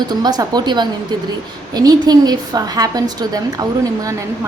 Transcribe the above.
ತುಂಬ ಸಪೋರ್ಟಿವ್ ಆಗಿ ನಿಂತಿದ್ರಿ. Anything if happens to them, ಅವರು ನಿಮ್ಮನ್ನ ನೆನಪು.